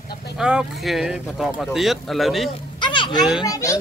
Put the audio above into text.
OK បន្តមកទៀតឥឡូវនេះយើង។